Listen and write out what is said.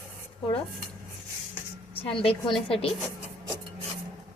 थोडं छान बेक होण्यासाठी.